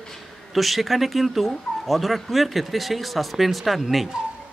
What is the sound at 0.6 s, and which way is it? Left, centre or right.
Speech, centre.